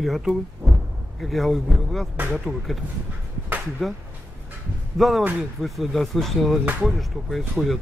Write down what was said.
Готовы. Как я говорил миллион раз, мы готовы к этому всегда. В данный момент вы слышите на заднем фоне, что происходит.